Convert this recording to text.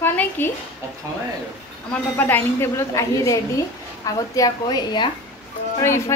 খোৱা নে কি? আমাৰ পাপা ডাইনিং টেবুলত আহি ৰেডি আগতীয়াকৈ এয়া। আৰু ইফালে।